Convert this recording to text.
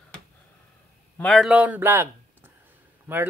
Marlon Vlog.